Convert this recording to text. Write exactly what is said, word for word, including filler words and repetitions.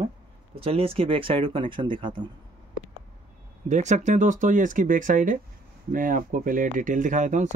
तो चलिए इसकी बैक साइड का कनेक्शन दिखाता हूँ। देख सकते हैं दोस्तों, ये इसकी बैक साइड है। मैं आपको पहले डिटेल दिखा देता हूँ।